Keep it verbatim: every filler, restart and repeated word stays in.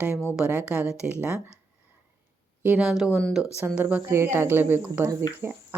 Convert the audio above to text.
Time ಬರೋಕ್ಕಾಗತ್ತಿಲ್ಲ. ಏನಾದರೂ ಒಂದು ಸಂದರ್ಭ ಕ್ರಿಯೇಟ್ ಆಗಲೇಬೇಕು ಬರೋದಕ್ಕೆ.